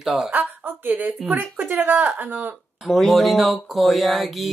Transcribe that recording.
たい。あ、オッケーです。これ、こちらが、森の子ヤギ。